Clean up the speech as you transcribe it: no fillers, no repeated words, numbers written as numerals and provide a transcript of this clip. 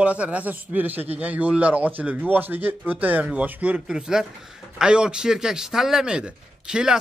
Bolasi rosa sut berishga kelgan, yo'llari ochilib, yuvoshligi o'ta ham yuvosh, ko'rib turibsizlar. Ayol kishi, erkak kishi tanlamaydi. Kelasi.